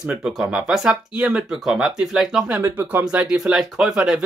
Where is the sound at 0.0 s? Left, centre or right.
Centre.